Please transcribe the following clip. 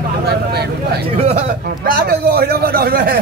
Chưa, đã được rồi đâu mà đòi về.